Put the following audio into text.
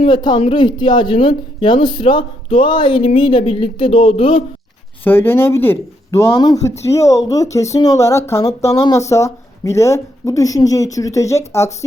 Ve tanrı ihtiyacının yanı sıra doğa eğilimiyle birlikte doğduğu söylenebilir. Doğanın fıtri olduğu kesin olarak kanıtlanamasa bile bu düşünceyi çürütecek aksi.